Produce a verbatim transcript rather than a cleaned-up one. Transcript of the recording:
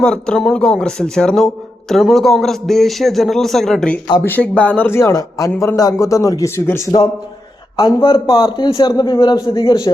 അൻവർ തൃണമൂൽ കോൺഗ്രസിൽ ചേർന്നു. തൃണമൂൽ കോൺഗ്രസ് ദേശീയ ജനറൽ സെക്രട്ടറി അഭിഷേക് ബാനർജിയാണ് അൻവറിന്റെ അംഗത്വം നൽകി സ്വീകരിച്ചത്. അൻവർ പാർട്ടിയിൽ ചേർന്ന വിവരം സ്ഥിരീകരിച്ച്.